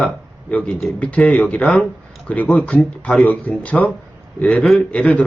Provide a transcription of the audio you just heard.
여기 이제 밑에 여기랑 그리고 바로 여기 근처 예를 들어.